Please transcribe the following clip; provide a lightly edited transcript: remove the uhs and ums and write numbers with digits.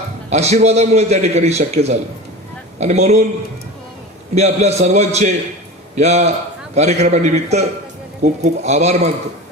आशीर्वादामुळे त्या ठिकाणी शक्य झालं. आणि म्हणून मी आपल्या सर्वांचे या कार्यक्रमानिमित्त खूप खूप आभार मानतो.